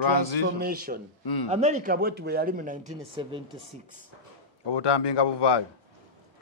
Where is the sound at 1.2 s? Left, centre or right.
Left.